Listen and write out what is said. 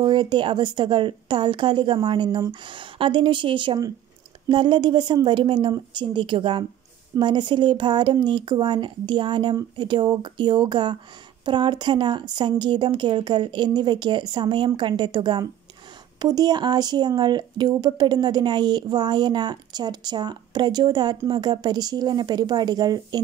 ഇപ്പോഴത്തെ അവസ്ഥകൾ താൽക്കാലികമാണെന്നും അതിനുശേഷം നല്ല ദിവസം വരുമെന്നും ചിന്തിക്കുക. മനസ്സിലെ ഭാരം നീക്കുവാൻ ധ്യാനം, യോഗ, പ്രാർത്ഥന, സംഗീതം കേൾക്കൽ എന്നിവയ്ക്ക് സമയം കണ്ടെത്തുക. പുതിയ ആശയങ്ങൾ രൂപപ്പെടുന്നതിനായി വായന, ചർച്ച, പ്രചോദനാത്മക പരിശീലന പരിപാടികൾ.